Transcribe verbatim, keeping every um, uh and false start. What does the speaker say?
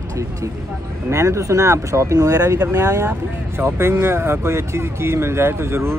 ठीक ठीक। तो मैंने तो सुना आप शॉपिंग वगैरह भी करने आए यहाँ पे। शॉपिंग कोई अच्छी सी चीज़ मिल जाए तो ज़रूर।